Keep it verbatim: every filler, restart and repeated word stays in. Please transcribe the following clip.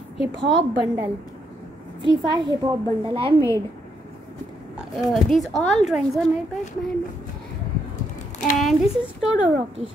Hip hop bundle, Free Fire hip hop bundle I made. Uh, these all drawings are made by my, and this is Todoroki.